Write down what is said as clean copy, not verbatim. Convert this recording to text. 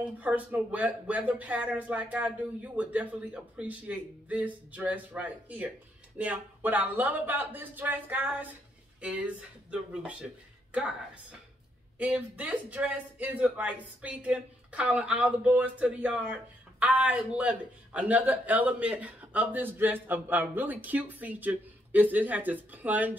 Personal weather patterns like I do, you would definitely appreciate this dress right here. Now, what I love about this dress, guys, is the ruching. Guys, if this dress isn't like speaking, calling all the boys to the yard, I love it. Another element of this dress, a really cute feature, is it has this plunge.